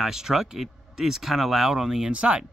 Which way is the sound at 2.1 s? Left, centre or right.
Right.